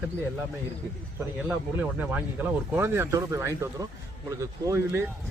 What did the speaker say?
பக்கத்துல எல்லாமே இருக்குது. ஸோ நீங்கள் எல்லா பொருளையும் உடனே வாங்கிக்கலாம். ஒரு குழந்தைய அமிச்சோட போய் வாங்கிட்டு வந்துடும். உங்களுக்கு கோயில்.